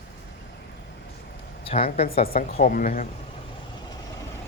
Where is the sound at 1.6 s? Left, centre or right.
Left.